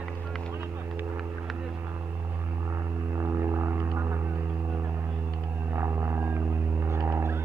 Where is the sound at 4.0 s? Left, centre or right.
Right.